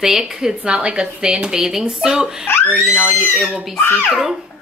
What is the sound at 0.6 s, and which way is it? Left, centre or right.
Speech, right.